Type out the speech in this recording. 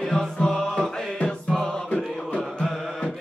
يا صاحي الصبر.